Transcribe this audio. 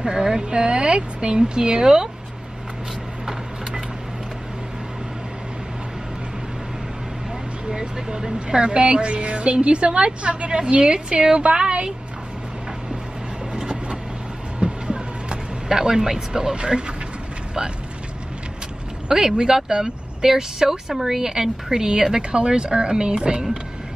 Perfect, thank you. And here's the golden ginger Perfect. For you. Thank you so much. Have a good rest. You too, bye. That one might spill over, but okay, we got them. They are so summery and pretty. The colors are amazing.